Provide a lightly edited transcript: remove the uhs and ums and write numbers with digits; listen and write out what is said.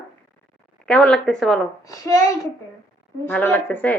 কেমন লাগতেছে বলো? সেই খেতে ভালো লাগতেছে।